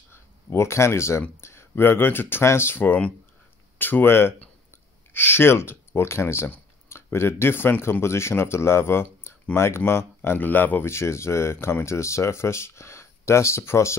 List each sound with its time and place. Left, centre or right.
0.1 s speech: left
10.9 s speech: left